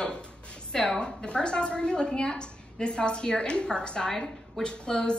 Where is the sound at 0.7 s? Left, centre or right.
Centre.